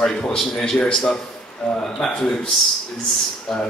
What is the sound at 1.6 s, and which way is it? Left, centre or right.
Speech, left.